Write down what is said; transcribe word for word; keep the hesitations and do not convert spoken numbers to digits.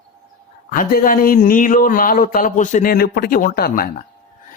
అంతేగాని నీలో నాలో తలపోస్తే నేను ఎప్పటికీ ఉంటాను నాయన.